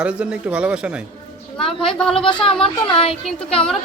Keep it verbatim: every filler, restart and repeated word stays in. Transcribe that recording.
কারোর জন্য একটু ভালোবাসা নাই? না ভাই, ভালোবাসা আমার তো নাই, কিন্তু আমার।